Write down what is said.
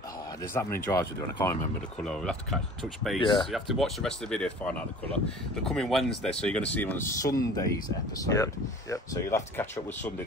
Oh, there's that many drives we're doing, I can't remember the colour. We'll have to touch base. Yeah. You have to watch the rest of the video to find out the colour. They're coming Wednesday, so you're going to see them on Sunday's episode. Yep. So you'll have to catch up with Sunday.